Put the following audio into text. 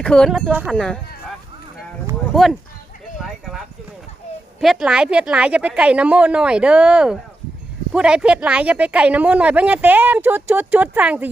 เขินละตัวขันนะ พุ่น เพชรหลายเพชรหลายอย่าไปไก่น้ำโมหน่อยเด้อ ผู้ใดเพชรหลายอย่าไปไก่น้ำโมหน่อยเพราะเนี่ยเต็มชุดชุดชุดสร้างสิ